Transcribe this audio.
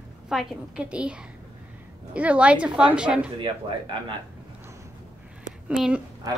If I can get the either light to function. To the uplight. I'm not. I mean,